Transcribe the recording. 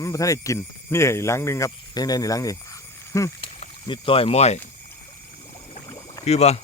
มันบ่ทันได้กิน นี่อีกหลังหนึ่งครับ เป็นไงนี่หลังนี่ มีต้อยม้อย คือบ่